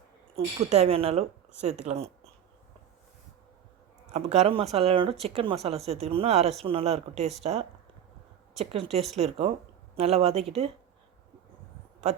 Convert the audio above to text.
உப்பு தேவையான அளவு சேர்த்துக்கலாங்க. அப்போ கரம் மசாலாவோட சிக்கன் மசாலா சேர்த்துக்கணும்னா அரை ஸ்பூன் நல்லாயிருக்கும் டேஸ்ட்டாக, சிக்கன் டேஸ்ட்டில் இருக்கும். நல்லா வதக்கிட்டு.